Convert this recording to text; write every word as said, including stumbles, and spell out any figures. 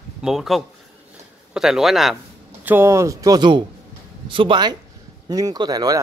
M bốn không. Có thể nói là cho cho dù số bãi nhưng có thể nói là.